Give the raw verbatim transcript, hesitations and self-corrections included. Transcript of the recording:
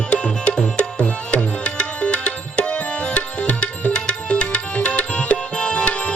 (no speech)